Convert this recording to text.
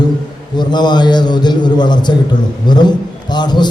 പൂർണ്ണമായ തോതിൽ ഒരു വളർച്ച കിട്ടുള്ളൂ. വെറും പാഠപുസ്തകം.